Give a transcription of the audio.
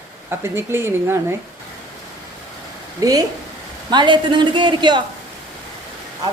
അപ്പം ഇനി ക്ലീനിങ് ആണ്. ഡീ, മഴയത്ത് നിങ്ങോട്ട് കയറിക്കോ.